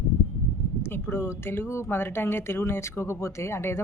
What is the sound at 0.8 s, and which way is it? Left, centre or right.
A woman's voice, left.